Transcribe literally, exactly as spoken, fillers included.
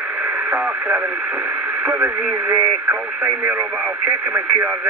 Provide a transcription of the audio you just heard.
Oh, Cravens. What was his uh, call sign there, Robert? I'll check him in Q R Z.